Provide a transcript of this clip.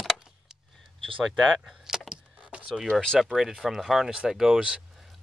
Just like that. So you are separated from the harness that goes.